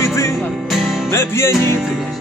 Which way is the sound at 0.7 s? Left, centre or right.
Centre.